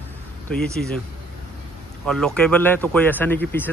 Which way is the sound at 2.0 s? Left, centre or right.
Centre.